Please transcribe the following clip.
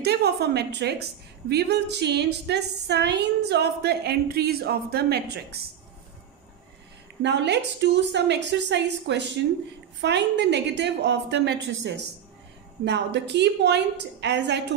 Of a matrix, we will change the signs of the entries of the matrix. Now let's do some exercise question. Find the negative of the matrices. Now the key point, as I told